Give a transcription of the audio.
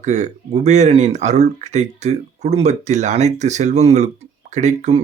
குபேரனின் அருள் கிடைத்து குடும்பத்தில் அனைத்து செல்வங்களும் கிடைக்கும்.